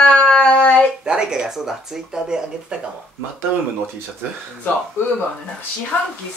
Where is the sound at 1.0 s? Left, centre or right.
Centre.